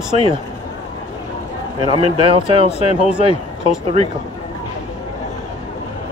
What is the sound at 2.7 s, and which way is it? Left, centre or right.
Speech, left.